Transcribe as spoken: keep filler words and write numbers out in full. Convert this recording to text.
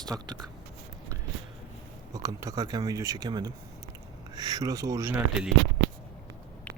Taktık. Bakın, takarken video çekemedim. Şurası orijinal deliği.